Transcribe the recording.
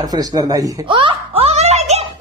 Freshener नाहीये. ओ ओ, मला माहितीये.